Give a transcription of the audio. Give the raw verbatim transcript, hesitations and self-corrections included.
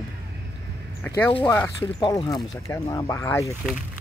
Aqui é o açude Paulo Ramos, aqui é uma barragem aqui.